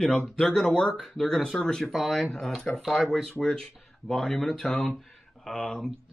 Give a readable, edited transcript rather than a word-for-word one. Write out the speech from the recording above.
They're going to work. They're going to service you fine. It's got a 5-way switch, volume and a tone.